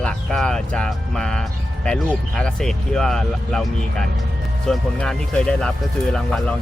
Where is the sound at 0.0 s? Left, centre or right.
Centre.